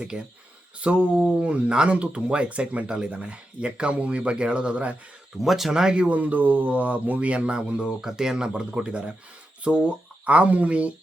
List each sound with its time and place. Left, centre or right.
0.0 s speech: centre
5.4 s speech: centre
6.1 s speech: right
10.2 s speech: right